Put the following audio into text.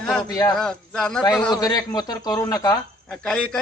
रुपया. जाणार काही उद्रेक मोतर करू नका. काही.